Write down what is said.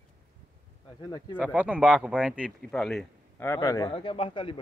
Tá vendo aqui, Só falta um barco pra gente ir pra ali. Vai pra ali. Olha que a barca ali.